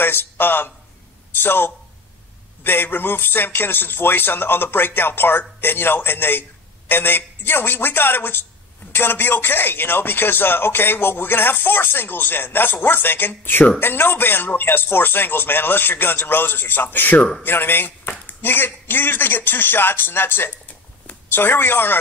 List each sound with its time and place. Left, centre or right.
0.0 s a man's voice: left